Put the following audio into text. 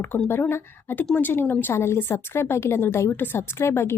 ನೋಡ್ಕೊಂಡು ಬರೋಣ. ಅದಕ್ಕೆ ಮುಂಚೆ ನೀವು ನಮ್ಮ ಚಾನಲ್ಗೆ ಸಬ್ಸ್ಕ್ರೈಬ್ ಆಗಿಲ್ಲ ಅಂದರೆ ದಯವಿಟ್ಟು ಸಬ್ಸ್ಕ್ರೈಬ್ ಆಗಿ.